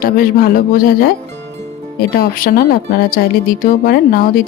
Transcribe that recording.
বেশ ভালো বোঝা যায়। এটা অপশনাল, আপনারা চাইলে দিতেও পারেন, নাও দিতে।